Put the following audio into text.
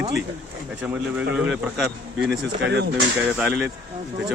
त्याच्यामधले वेगवेगळे प्रकार BNSS कायद्यात, नवीन कायद्यात आलेले आहेत. त्याच्या.